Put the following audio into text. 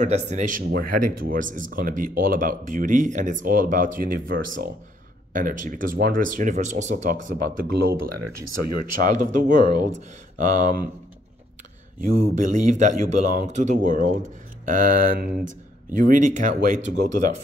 Destination we're heading towards is going to be all about beauty, and it's all about universal energy, because Wondrous Universe also talks about the global energy. So you're a child of the world. You believe that you belong to the world, and you really can't wait to go to that.